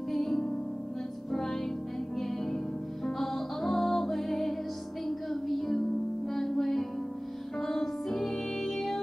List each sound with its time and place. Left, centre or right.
0.1 s music: centre
3.2 s music: centre